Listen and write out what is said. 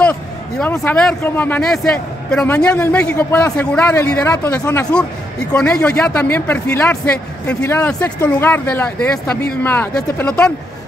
Y vamos a ver cómo amanece, pero mañana el México puede asegurar el liderato de zona sur y con ello ya también perfilarse, enfilar al sexto lugar de este pelotón.